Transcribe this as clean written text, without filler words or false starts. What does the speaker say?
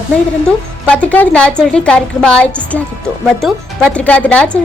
15ರಂದು ಪತ್ರಿಕಾ ದಿನಾಚರಣೆ ಕಾರ್ಯಕ್ರಮ ಆಯೋಜಿಸಲಾಗಿತ್ತು ಮತ್ತು ಪತ್ರಿಕಾ ದಿನಾಚರಣೆ.